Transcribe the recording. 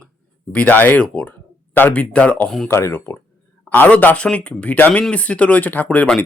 বিদায়ের ওপর, তার বিদ্যার অহংকারের ওপর। আরও দার্শনিক ভিটামিন মিশ্রিত রয়েছে ঠাকুরের বাণীতে।